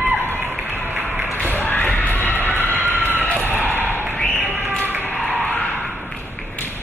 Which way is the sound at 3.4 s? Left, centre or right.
Right.